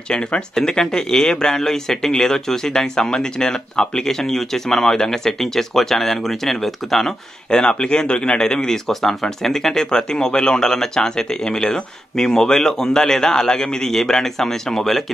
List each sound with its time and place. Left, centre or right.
0.7 s speech: left; by 7.2 s centre
7.5 s speech: left
8.4 s speech: left